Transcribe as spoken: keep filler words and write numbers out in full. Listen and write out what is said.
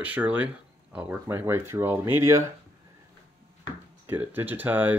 Surely, I'll work my way through all the media, get it digitized.